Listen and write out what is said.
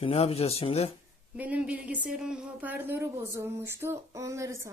Ne yapacağız şimdi? Benim bilgisayarımın hoparlörü bozulmuştu. Onları